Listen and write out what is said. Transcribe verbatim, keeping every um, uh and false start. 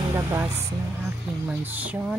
Labas ng aking mansyon.